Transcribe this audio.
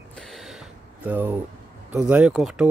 তো যাই হোক, একটা।